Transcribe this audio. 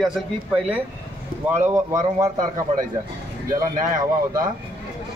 असेल की पहिले वारंवार तारखा पडायच्या, ज्याला न्याय हवा होता.